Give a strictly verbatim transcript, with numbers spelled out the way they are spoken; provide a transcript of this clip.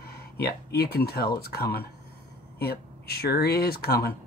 Yeah, you can tell it's coming. Yep, sure is coming.